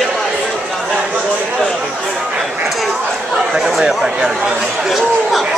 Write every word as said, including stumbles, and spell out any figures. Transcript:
Take a layup back at it, Jeremy.